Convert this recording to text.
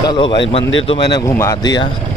चलो भाई मंदिर तो मैंने घुमा दिया।